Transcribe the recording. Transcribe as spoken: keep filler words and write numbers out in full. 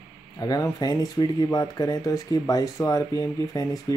अगर हम fan speed की बात करें तो इसकी बाईस सौ R P M की फ़ैन स्पीड।